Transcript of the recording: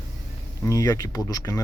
Ніякі подушки не.